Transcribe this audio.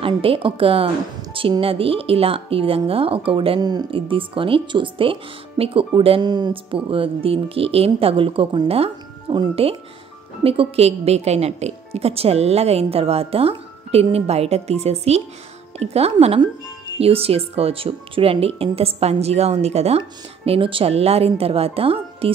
అంటే ఒక చిన్నది ఇలా ఈ విధంగా ఒక వుడెన్ ఇది తీసుకొని చూస్తే మీకు వుడెన్ దీనికి ఏం తగులుకోకుండా ఉంటే మీకు కేక్ బేక్ అయినట్టే. ఇక చల్లగా అయిన తర్వాత టిన్ని బయటకు తీసేసి ఇక మనం యూస్ చేసుకోవచ్చు. చూడండి ఎంత స్పంజిగా ఉంది కదా. నేను చల్లారిన తర్వాత